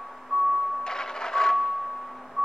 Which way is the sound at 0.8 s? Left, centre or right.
Centre.